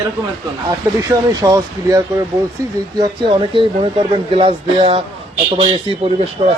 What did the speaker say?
এরকমের তো না। একটা বিষয় আমি সহজ ক্লিয়ার করে বলছি, যেটি হচ্ছে অনেকেই মনে করবেন গ্লাস দেয়া অথবা এসি পরিবেশ করা।